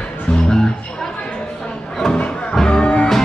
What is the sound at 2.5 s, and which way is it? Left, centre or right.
Music, centre.